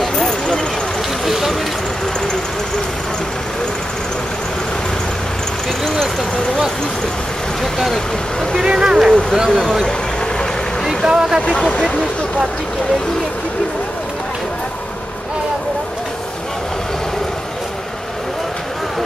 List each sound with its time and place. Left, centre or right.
0.0 s a sound: centre
8.6 s speech: centre
11.1 s speech: centre